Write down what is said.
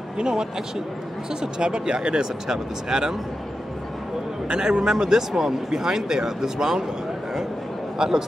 You know what, actually, is this a tablet? Yeah, it is a tablet, this Adam. And I remember this one behind there, this round one. Yeah? That looks